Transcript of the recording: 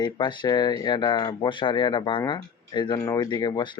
এই পাশে এটা বসার এটা ভাঙা, এই জন্য ওইদিকে বসলে।